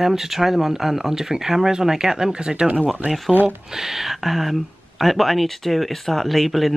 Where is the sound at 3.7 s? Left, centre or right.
Centre.